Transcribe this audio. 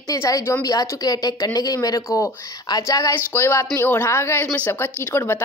इतने सारे ज़ॉम्बी आ चुके हैं अटैक करने के लिए मेरे को। अच्छा गाइस कोई बात नहीं। और हाँ गाइस मैं सबका चीट कोड बता।